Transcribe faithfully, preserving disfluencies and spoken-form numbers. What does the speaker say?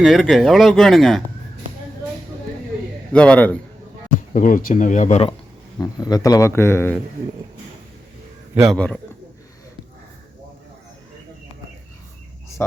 இருக்கு. எவ்வளோவுக்கு வேணுங்க? இதோ வராருங்க. இது ஒரு சின்ன வியாபாரம், வெத்தலை வாக்கு வியாபாரம்.